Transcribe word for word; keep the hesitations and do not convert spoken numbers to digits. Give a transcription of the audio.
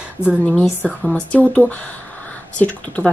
за да не ми изсъхва мастилото. Всичкото това.